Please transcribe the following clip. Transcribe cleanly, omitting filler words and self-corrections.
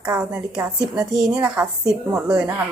9นาฬิกา10 นาทีนี่แหละค่ะ10หมดเลยนะคะ